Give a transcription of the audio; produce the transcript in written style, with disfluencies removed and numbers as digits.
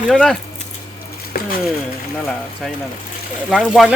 เยอะนะ เออนั่นแหละใช้นั่นแหละหลังวัน